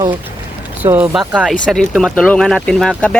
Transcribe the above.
So baka isa din ito matulungan natin, mga kabe.